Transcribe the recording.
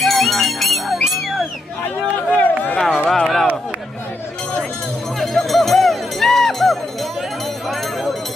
Bravo, bravo, bravo.